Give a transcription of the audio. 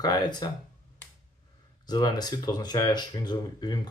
Вмикається. Зелене світло означає, що він вже ввімкнений.